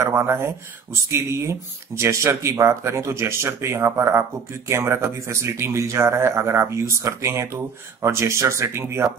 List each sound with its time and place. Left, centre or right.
0.0 s speech: right